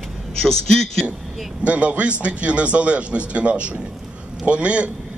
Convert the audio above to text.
Що скільки ненависники незалежності нашої, вони